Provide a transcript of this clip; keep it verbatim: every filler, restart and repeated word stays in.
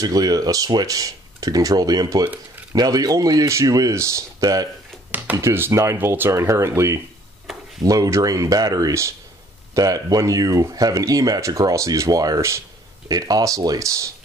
Basically a, a switch to control the input. Now the only issue is that because nine volts are inherently low drain batteries, that when you have an E-match across these wires, it oscillates.